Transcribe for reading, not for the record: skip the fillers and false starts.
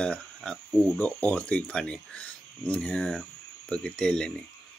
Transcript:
အအိၣ်ဒီးအီၤသ့ၣ်တဖၣ်န့ၣ် ပကတဲလဲၣ်န့ၣ်